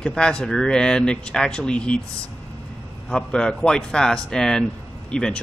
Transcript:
Capacitor, and it actually heats up quite fast and eventually.